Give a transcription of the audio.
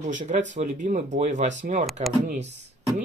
Будешь играть свой любимый бой восьмерка вниз.